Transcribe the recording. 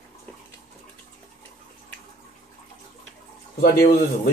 Whose idea was this to